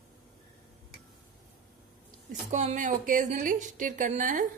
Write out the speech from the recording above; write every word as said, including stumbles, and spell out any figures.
इसको हमें occasionally stir करना है।